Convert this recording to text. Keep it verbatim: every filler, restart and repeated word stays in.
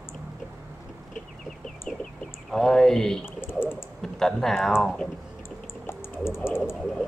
Ơi, bình tĩnh nào.